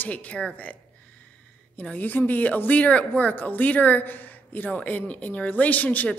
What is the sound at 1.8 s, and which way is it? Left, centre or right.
Speech, left.